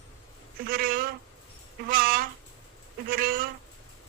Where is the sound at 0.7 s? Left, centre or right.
Right.